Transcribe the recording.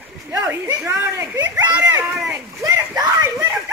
Yo, he's drowning! He's drowning! Let him die! Let him